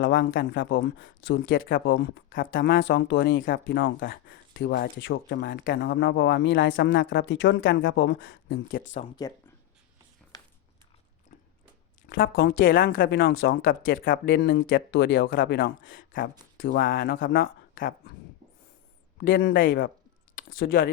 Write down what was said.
ระวังกันครับผม07ครับผมครับถ้ามา2ตัวนี้ครับพี่น้องก็ถือว่าจะโชคจะหมานกันนะครับเนาะเพราะว่ามีหลายสำนักครับที่ชนกันครับผม1727ครับของเจล่างครับพี่น้อง2กับ7ครับเด่น17ตัวเดียวครับพี่น้องครับถือว่าเนาะครับเนาะครับ เด่นได้แบบ สุดยอด.